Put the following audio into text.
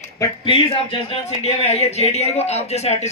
But please आप just dance India में आइए, जेडीआई को आप जैसे आर्टिस्ट।